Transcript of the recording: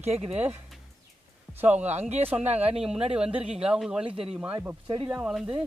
கேட்குது. ஸோ அவங்க அங்கேயே சொன்னாங்க, நீங்கள் முன்னாடி வந்திருக்கீங்களா, உங்களுக்கு வழி தெரியுமா, இப்போ செடிலாம் வளர்ந்து.